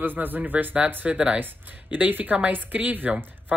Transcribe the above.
Nas universidades federais. E daí fica mais crível.